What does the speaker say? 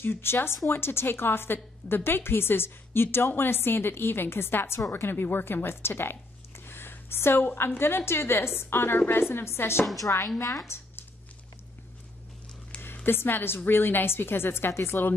You just want to take off the big pieces. You don't want to sand it even because that's what we're going to be working with today. So I'm going to do this on our Resin Obsession drying mat. This mat is really nice because it's got these little